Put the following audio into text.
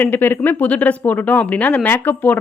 2 பேருக்குமே புது ட்ரெஸ் போட்டுட்டோம் அப்படின்னா அந்த மேக்கப் போடுற.